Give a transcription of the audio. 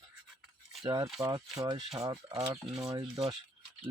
4, 5, 6, 7, 8, 9, 10।